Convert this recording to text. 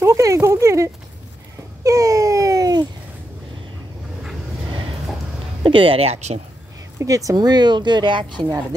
Okay, go get it. Yay! Look at that action. We get some real good action out of